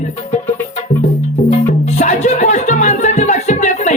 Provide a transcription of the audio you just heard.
साहजिक गोष्ट माणसाच्या लक्षात येत नाही.